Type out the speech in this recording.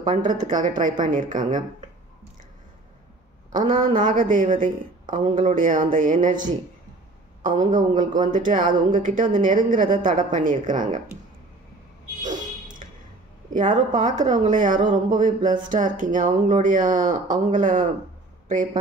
பண்ணுறதுக்காக ட்ரை பண்ணியிருக்காங்க. ஆனால் நாகதேவதை அவங்களுடைய அந்த எனர்ஜி அவங்க உங்களுக்கு வந்துட்டு அது உங்ககிட்ட வந்து நெருங்குறத தடை பண்ணியிருக்கிறாங்க. யாரோ பார்க்குறவங்கள யாரோ ரொம்பவே பிளஸ்டாக இருக்கீங்க. அவங்கள ப்ரே.